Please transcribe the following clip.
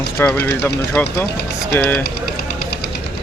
Travel বিজিত আপনার স্বাগত। আজকে।